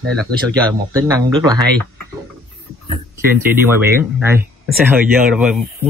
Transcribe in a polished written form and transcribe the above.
Đây là cửa sổ trời, một tính năng rất là hay khi anh chị đi ngoài biển. Đây, nó sẽ hơi dơ rồi.